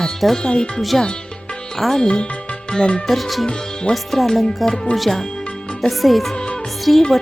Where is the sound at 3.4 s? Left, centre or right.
Left.